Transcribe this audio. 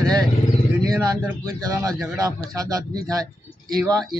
રહે, દુનિયાના અંદર કોઈ તરહના ઝઘડા ફસાદાત નહીં થાય એવા.